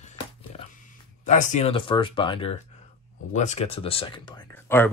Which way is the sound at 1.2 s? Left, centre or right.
Centre.